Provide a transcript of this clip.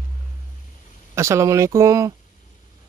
Assalamualaikum.